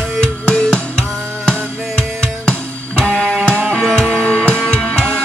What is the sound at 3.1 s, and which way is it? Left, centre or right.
Music, centre.